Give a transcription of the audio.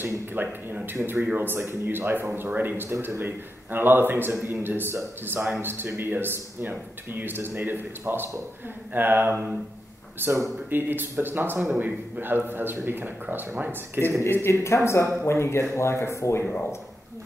Like, you know, 2- and 3-year-olds, they can use iPhones already instinctively, and a lot of things have been designed to be as, you know, to be used as natively as possible. So it's not something that we have has really kind of crossed our minds. It comes up when you get like a 4-year-old.